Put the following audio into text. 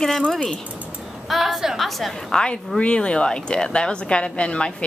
Of that movie? Awesome. Awesome. I really liked it. That was got to been my favorite.